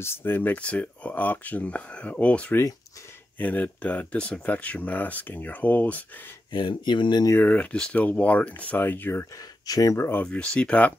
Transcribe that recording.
It makes it oxygen O3, and it disinfects your mask and your hose, and even in your distilled water inside your chamber of your CPAP.